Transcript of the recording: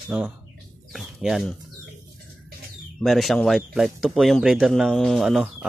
No? Yan. Meron siyang white flight. Ito po yung breeder ng ano,